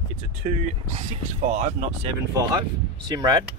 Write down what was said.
It's a 265, not 75, Simrad.